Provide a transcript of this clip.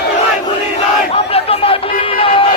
আমরা তোমায় ভুলি নাই।